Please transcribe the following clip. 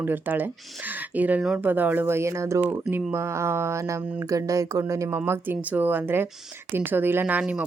ಇರ್ತಾಳೆ. ಇದ್ರಲ್ಲಿ ನೋಡ್ಬೋದು, ಅವಳು ಏನಾದರೂ ನಮ್ಮ ಗಂಡ ಇದ್ಕೊಂಡು ನಿಮ್ಮ ಅಮ್ಮಗೆ ತಿನ್ನಿಸು ಅಂದರೆ ತಿನ್ನಿಸೋದು, ಇಲ್ಲ ನಾನು ನಿಮ್ಮ.